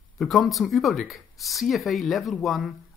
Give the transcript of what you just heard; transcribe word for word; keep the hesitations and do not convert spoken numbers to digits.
Willkommen zum Überblick C F A Level eins.